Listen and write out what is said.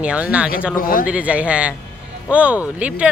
না আগে চলো মন্দিরে যাই। হ্যাঁ, ও লিফটের।